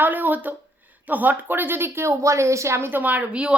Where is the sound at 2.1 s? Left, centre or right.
Right.